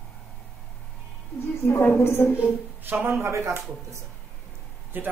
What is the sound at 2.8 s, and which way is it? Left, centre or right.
Speech, right.